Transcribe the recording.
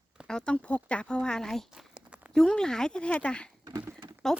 เราต้องพกจ้ะเพราะว่าอะไร ยุงหลายแท้ๆจ้ะ ตบ